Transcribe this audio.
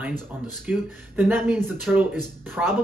On the scute, then that means the turtle is probably